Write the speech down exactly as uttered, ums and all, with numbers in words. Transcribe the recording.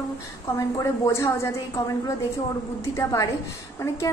Comment করে বোঝাও যাতে এই কমেন্টগুলো দেখে ওর বুদ্ধিটা বাড়ে। মানে কেন।